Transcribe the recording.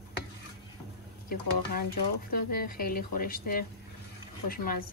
که واقعا جا افتاده، خیلی خورشت خوشمزه.